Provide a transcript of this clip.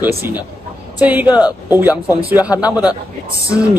可惜呢，这一个欧阳锋虽然他那么的痴迷。